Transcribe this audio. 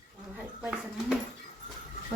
Hai paisa nai.